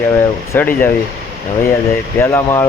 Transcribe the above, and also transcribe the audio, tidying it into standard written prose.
હવે ચડી જાવી ને વૈયા જાય પહેલા માળ.